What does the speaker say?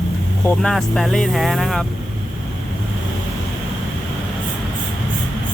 โคมหน้าสแตนเล่แท้นะครับ